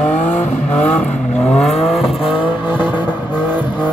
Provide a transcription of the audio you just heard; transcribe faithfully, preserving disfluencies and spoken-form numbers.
(no speech)